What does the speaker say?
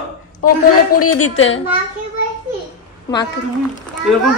ও বললো পড়িয়ে দিতে। মাকে। এরকম।